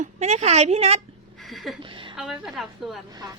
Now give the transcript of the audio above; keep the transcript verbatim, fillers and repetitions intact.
ไม่ได้ขายพี่นัท เอาไว้ประดับสวนค่ะ